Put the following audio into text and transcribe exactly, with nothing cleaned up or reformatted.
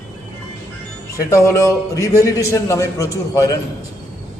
সেটা হলো রিভ্যালিডেশন নামে প্রচুর হয়রানি হচ্ছে।